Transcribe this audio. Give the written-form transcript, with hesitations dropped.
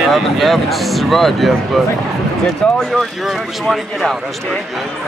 I haven't survived yet, but it's all yours. Europe was you want to get out, okay?